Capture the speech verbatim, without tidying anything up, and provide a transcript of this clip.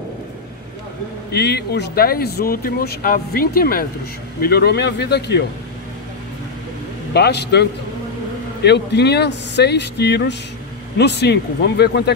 E os dez últimos a vinte metros. Melhorou minha vida aqui, ó. Bastante. Eu tinha seis tiros no cinco. Vamos ver quanto é.